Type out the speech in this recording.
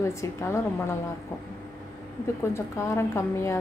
வச்சுக்கிட்டாலும் ரொம்ப நல்லாயிருக்கும். இது கொஞ்சம் காரம் கம்மியாக.